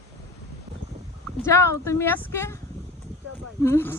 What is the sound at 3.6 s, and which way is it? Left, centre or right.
Speech, centre.